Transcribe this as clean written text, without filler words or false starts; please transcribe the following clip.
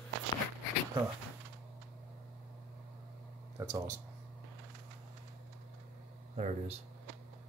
Huh. That's awesome. There it is.